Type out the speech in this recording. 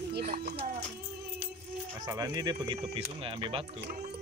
Iya, berarti bawa. Masalahnya dia pergi tepi sungai ambil batu.